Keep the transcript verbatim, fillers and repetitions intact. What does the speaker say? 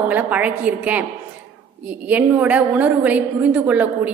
அவங்கள பழக்கியிருக்கேன். என்னோட உணர்வுகளை புரிந்து கொள்ளக்கூடிய.